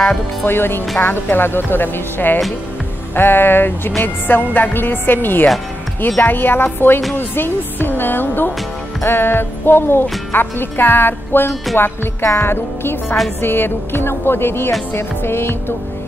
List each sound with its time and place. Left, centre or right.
0.5 s speech: left